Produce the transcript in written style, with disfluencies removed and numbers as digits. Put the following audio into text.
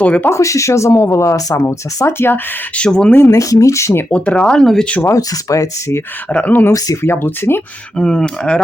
Пахощі, що я замовила, саме оця сатья, що вони не хімічні, от реально відчуваються спеції. Ну, не у всіх, в яблуці ні.